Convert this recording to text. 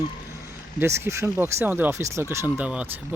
Description বক্সে আমাদের office location দেওয়া আছে।